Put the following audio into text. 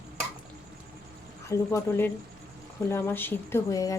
আলু পটলের খোলা আমার সিদ্ধ হয়ে গেছে।